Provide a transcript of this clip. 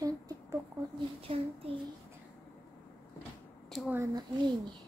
Cantik pokoknya, cantik. Celananya ini.